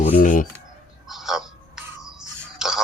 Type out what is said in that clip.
01 ครับ ถ้าเฮ